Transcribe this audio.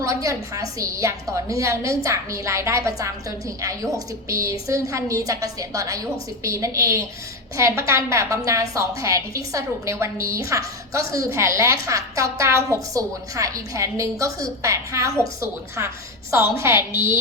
ลดหย่อนภาษีอย่างต่อเนื่อง เนื่องจากมีรายได้ประจำจนถึงอายุ 60 ปี ซึ่งท่านนี้จะเกษียณตอนอายุ 60 ปีนั่นเอง แผนประกันแบบบำนาญ2แผนที่กิ๊กสรุปในวันนี้ค่ะ ก็คือแผนแรกค่ะ 9960 ค่ะ อีกแผนหนึ่งก็คือ 8560 ค่ะ 2 แผนนี้